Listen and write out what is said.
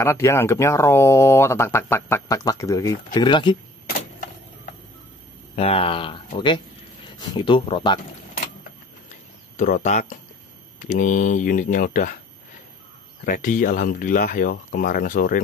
Karena dia nganggapnya ro tak tak tak tak tak tak gitu lagi. Dengerin lagi. Nah, oke. Itu rotak. Itu rotak. Ini unitnya udah ready, alhamdulillah yo. Kemarin sore.